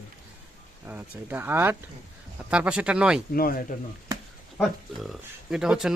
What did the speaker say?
আচ্ছা, এটা 8, আর তার পাশে এটা 9। 9, এটা 9। এটা হচ্ছে।